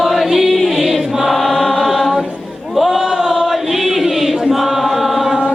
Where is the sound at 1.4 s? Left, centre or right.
Centre.